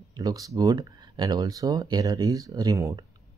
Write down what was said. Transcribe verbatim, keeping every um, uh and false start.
Looks good, and also error is removed.